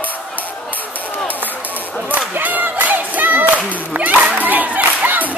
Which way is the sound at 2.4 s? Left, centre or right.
Right.